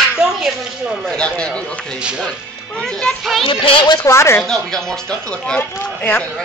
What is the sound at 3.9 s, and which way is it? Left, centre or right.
Speech, left.